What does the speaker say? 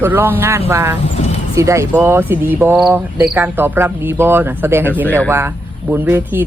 ทดลองงานว่าสิได้บ่สิดีบ่ได้การตอบรับดีบ่นะแสดงให้เห็นแล้วว่าบนเวที